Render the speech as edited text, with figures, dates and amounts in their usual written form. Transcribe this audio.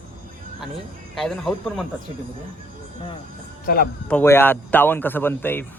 आणि काही जण हौद पण म्हणतात सिटीमध्ये. चला बघूया दावण कसं बनतंय.